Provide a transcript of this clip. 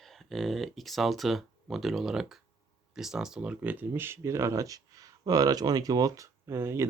X6 model olarak lisanslı olarak üretilmiş bir araç. Bu araç 12 volt 7.